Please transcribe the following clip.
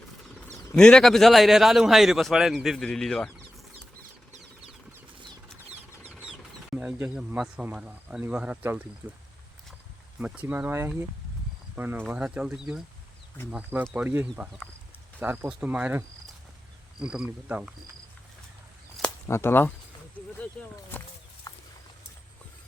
નહીં રે, કભી જલાઈ રે રાલે હું હાઈ રે, બસ વળે ધીરે ધીરે લીધવા. આવી ગયા છે માછલા મારવા અને વહરા ચાલુ થઈ ગયો. મચ્છી મારવા આવ્યા છીએ પણ વહરા ચાલુ થઈ ગયો અને માછલા પડીએ અહીં પાછો. ચાર પાંચ તો મારે, હું તમને બતાવું. આ તલાવ.